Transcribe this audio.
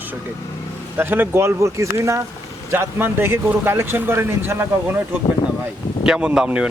দর্শকের। আসলে গল্পর কিছুই না, জাতমান দেখে গরু কালেকশন করেন ইনশাল্লাহ কখনোই ঠকবেন না ভাই। কেমন দাম নেবেন?